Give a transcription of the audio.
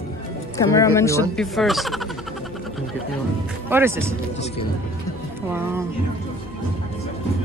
Cameraman should be first. What is this? Wow.